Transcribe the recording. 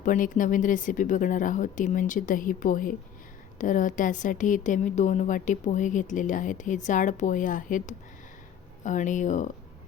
आपण एक नवीन रेसिपी बघणार आहोत, ती म्हणजे दही पोहे. तर त्यासाठी इथे मी 2 वाटी पोहे घेतलेले आहेत. हे जाड पोहे आहेत आणि.